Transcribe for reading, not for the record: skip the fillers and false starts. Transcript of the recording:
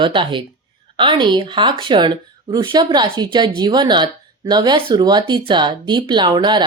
आहेत आणि हा क्षण वृषभ राशीच्या जीवनात नव्या सुरुवातीचा दीप लावणारा.